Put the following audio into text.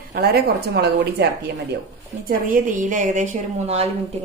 വളരെ കുറച്ച് മുളക് പൊടി ചേർത്തിയാൽ മതിയാവും. ഇനി ചെറിയ തീയിൽ ഏകദേശം ഒരു 3-4 മിനിറ്റ്.